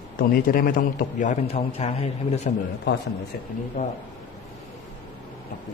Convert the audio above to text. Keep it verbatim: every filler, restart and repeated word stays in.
ตรงนี้จะได้ไม่ต้องตกย้อยเป็นท้องช้างให้ให้มันเสมอ พอเสมอเสร็จอันนี้ก็ ปรับ